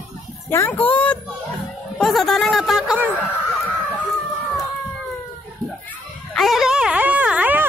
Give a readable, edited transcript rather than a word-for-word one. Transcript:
Nyangkut. Posotannya nggak pakem. Ayo deh, ayo, ayo.